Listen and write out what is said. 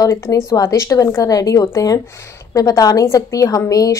और इतने स्वादिष्ट बनकर रेडी होते हैं, मैं बता नहीं सकती। हमेशा।